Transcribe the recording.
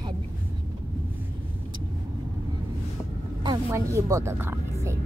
And when he bought the car, I think.